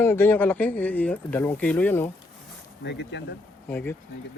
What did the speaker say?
Ganyan kalaki. 2 kilo yan, oh. Mahigit yan doon. Mahigit. Mahigit.